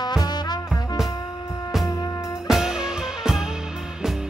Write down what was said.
(no speech)